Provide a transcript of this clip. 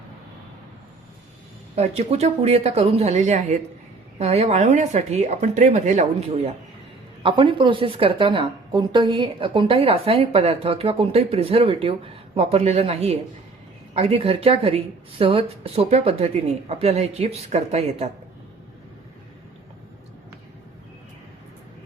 चिकूच्या पुडी आता करून झालेल्या आहेत. या वाळवण्यासाठी आपण ट्रेमध्ये लावून घेऊया. आपण ही प्रोसेस करताना कोणताही रासायनिक पदार्थ किंवा कोणतंही प्रिझर्वेटिव्ह वापरलेलं नाही आहे. अगदी घरच्या घरी सहज सोप्या पद्धतीने आपल्याला हे चिप्स करता येतात.